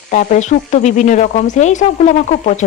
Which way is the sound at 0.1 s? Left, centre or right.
Left.